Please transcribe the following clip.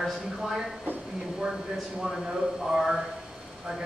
IRC client. The important bits you want to note are, like I